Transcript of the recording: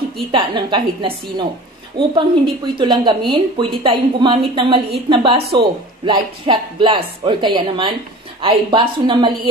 Makikita ng kahit na sino. Upang hindi po ito langgamin, pwede tayong gumamit ng maliit na baso, like shot glass, or kaya naman ay baso na maliit.